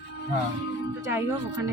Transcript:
হ্যাঁ। তো যাই হোক, ওখানে।